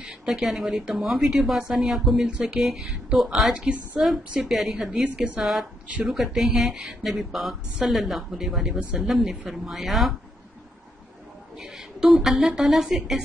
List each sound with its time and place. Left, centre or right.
0.0 s a woman's voice: centre
5.0 s a woman's voice: right
5.4 s a woman's voice: centre
11.6 s a woman's voice: centre